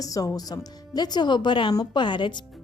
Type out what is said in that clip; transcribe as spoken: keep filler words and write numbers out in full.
Соусом. Для цього беремо перець.